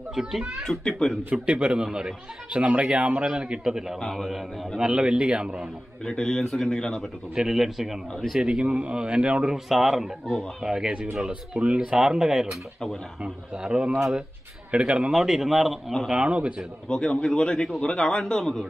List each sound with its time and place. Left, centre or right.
0.1 s speech: centre
0.7 s speech: centre
1.3 s speech: centre
4.0 s speech: centre
4.7 s speech: centre
6.0 s speech: centre
7.3 s speech: centre
15.1 s speech: centre
16.1 s speech: centre
16.9 s speech: centre